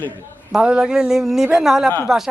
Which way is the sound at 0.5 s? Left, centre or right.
Centre.